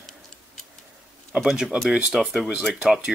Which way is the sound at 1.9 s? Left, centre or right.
Centre.